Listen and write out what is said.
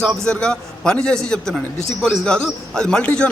ఆఫీసర్గా పనిచేసి చెప్తున్నాను. డిస్ట్రిక్ట్ పోలీస్ కాదు, అది మల్టీ జోన్.